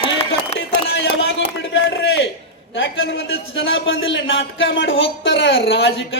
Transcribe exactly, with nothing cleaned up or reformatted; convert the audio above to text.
ಈ ಗಟ್ಟಿತನ ಯಾವಾಗೂ ಬಿಡ್ಬೇಡ್ರಿ. ಯಾಕಂದ್ರೆ ಒಂದಿಷ್ಟು ಜನ ಬಂದಿಲ್ಲ ನಾಟಕ ಮಾಡಿ ಹೋಗ್ತಾರ. ರಾಜಕೀಯ.